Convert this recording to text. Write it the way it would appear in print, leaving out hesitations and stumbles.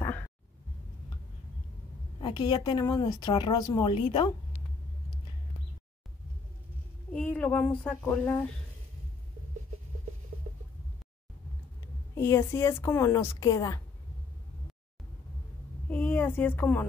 Aquí ya tenemos nuestro arroz molido y lo vamos a colar. Y así es como nos queda. Y así es como